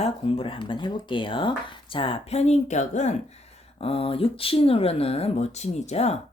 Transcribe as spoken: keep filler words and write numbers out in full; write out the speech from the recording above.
공부를 한번 해볼게요. 자, 편인격은 어, 육친으로는 모친이죠.